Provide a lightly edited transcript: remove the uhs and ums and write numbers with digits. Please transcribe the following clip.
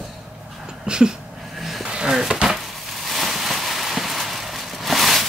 Alright.